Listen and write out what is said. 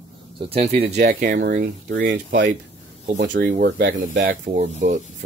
So 10 feet of jackhammering, 3-inch pipe, whole bunch of rework back in the back for